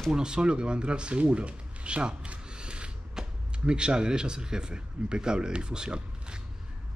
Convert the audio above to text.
Uno solo que va a entrar seguro. Ya. Mick Jagger, ella es el jefe. Impecable difusión.